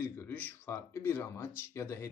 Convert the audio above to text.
Görüş, farklı bir amaç ya da.